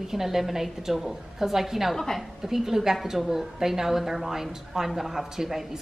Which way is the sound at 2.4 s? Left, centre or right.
Centre.